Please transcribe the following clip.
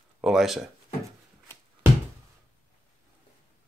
Olajše.